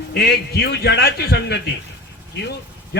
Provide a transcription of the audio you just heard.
एक जीव जडाची संगती, जीव.